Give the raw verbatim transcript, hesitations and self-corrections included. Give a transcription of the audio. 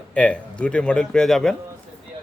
এ, দুইটি মডেল পেয়ে যাবেন।